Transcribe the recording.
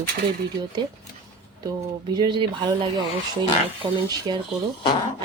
দুপুরের ভিডিওতে। তো ভিডিও যদি ভালো লাগে অবশ্যই like, comment, share করো।